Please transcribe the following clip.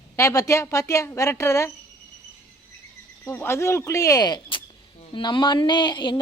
ஏ பாத்தியா பாத்தியா விரட்டுறத? அதுகளுக்குள்ளேயே நம்ம அண்ணே எங்கள்.